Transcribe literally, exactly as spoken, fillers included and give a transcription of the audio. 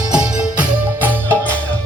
(no speech)